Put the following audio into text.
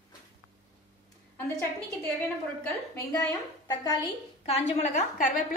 அந்த சட்னிக்கு தேவையான பொருட்கள் வெங்காயம், தக்காளி, காஞ்ச மிளகா, கருவேப்பிலை.